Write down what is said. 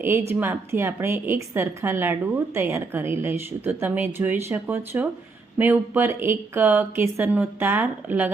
એ જ માપથી આપણે એક સરખા લાડુ તૈયાર કરી લઈશું. તો તમે જોઈ શકો છો, મેં ઉપર એક કેસરનો તાર લગાવી.